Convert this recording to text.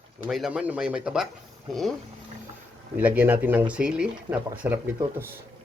Na may laman, na may taba. Nilagyan natin ng sili. Napakasarap nito. Tapos,